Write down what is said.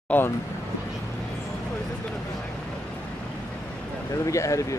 On. Okay, let me get ahead of you.